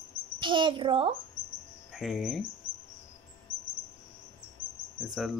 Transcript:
Perro. P. Esa es.